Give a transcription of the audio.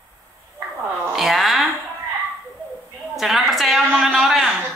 Oh. Ya. Jangan percaya omongan orang.